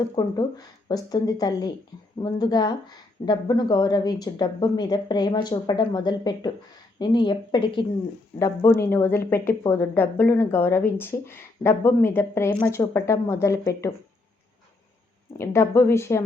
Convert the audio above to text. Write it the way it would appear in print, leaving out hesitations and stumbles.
వెతుక్కుంటూ వస్తుంది తల్లి. ముందుగా డబ్బును గౌరవించు, డబ్బు మీద ప్రేమ చూపడం మొదలుపెట్టు. నిన్ను ఎప్పటికీ డబ్బు నిన్ను వదిలిపెట్టిపోదు. డబ్బులను గౌరవించి డబ్బు మీద ప్రేమ చూపటం మొదలుపెట్టు. డబ్బు విషయం.